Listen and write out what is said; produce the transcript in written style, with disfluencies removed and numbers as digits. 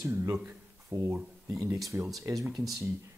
To look for the index fields. As we can see,